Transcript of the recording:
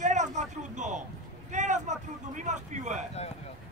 Teraz ma trudną! Teraz ma trudną i masz piłę!